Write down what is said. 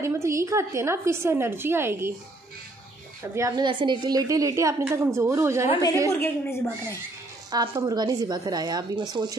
में तो यही खाते हैं ना, आपको इससे एनर्जी आएगी। अभी आपने ऐसे लेटे लेटे लेटे आपने इतना कमज़ोर हो जाना तो फिर। मेरे मुर्गे क्यों नहीं ज़िबा कराए? आपका मुर्गा नहीं ज़िबा कराया, अभी मैं सोच।